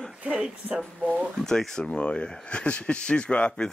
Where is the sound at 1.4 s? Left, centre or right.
Centre.